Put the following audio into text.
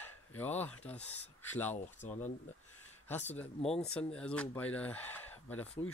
Ja, das schlaucht. So, und dann hast du morgens dann also bei der